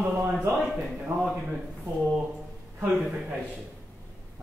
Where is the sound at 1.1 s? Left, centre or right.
Right.